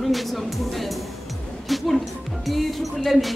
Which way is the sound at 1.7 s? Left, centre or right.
Centre.